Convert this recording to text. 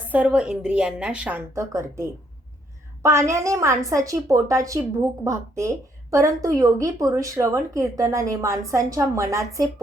सर्व इंद्रियांना शांत करते. पाण्याने माणसाची पोटाची भूक भागते, परंतु योगी पुरुष श्रवण कीर्तनाने माणसांच्या मनाचे.